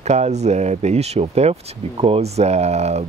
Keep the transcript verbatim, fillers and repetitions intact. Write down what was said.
Discuss uh, the issue of theft because uh,